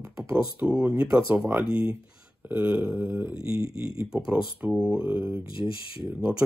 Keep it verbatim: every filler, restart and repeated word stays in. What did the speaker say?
Po prostu nie pracowali i, i, i po prostu gdzieś no,